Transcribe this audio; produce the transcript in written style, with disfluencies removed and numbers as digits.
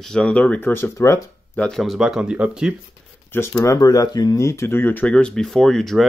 Which is another recursive threat that comes back on the upkeep. Just remember that you need to do your triggers before you dredge.